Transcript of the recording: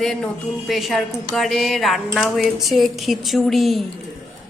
নতুন প্রেসার কুকারে রান্না হয়েছে খিচুড়ি।